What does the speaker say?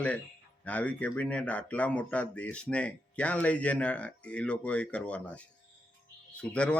આવી કેબિનેટ આટલા મોટા દેશને ક્યાં લઈ જઈને એ લોકો એ કરવાના છે? સુધરવા.